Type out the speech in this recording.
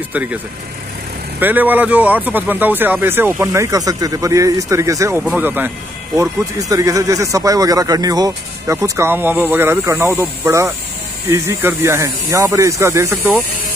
इस तरीके से। पहले वाला जो 855 था उसे आप ऐसे ओपन नहीं कर सकते थे, पर ये इस तरीके से ओपन हो जाता है। और कुछ इस तरीके से जैसे सफाई वगैरह करनी हो या कुछ काम वगैरह भी करना हो तो बड़ा इजी कर दिया है। यहाँ पर इसका देख सकते हो।